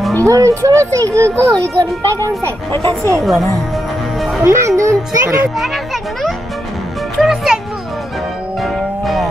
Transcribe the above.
이거는 초록색이고 이거는 빨간색. 빨간색 원아. 엄마 눈 빨간색 눈, 초록색 눈.